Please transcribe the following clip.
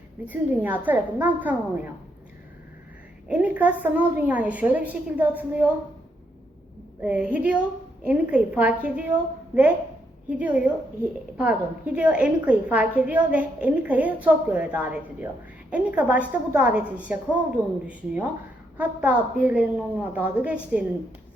Bütün dünya tarafından tanınıyor. Emika sanal dünyaya şöyle bir şekilde atılıyor. Hideo Emika'yı fark ediyor ve Hideo Emika'yı fark ediyor ve Emika'yı Tokyo'ya davet ediyor. Emika başta bu davetin şaka olduğunu düşünüyor. Hatta birilerinin onunla dalga geçtiğini.